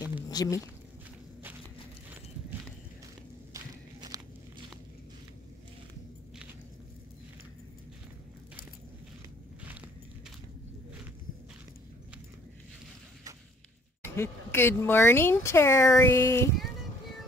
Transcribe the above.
And Jimmy. Good morning, Terry.